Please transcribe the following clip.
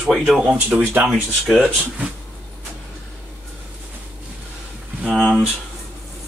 What you don't want to do is damage the skirts. And